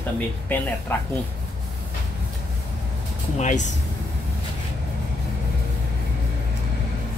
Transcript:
Também penetrar com mais.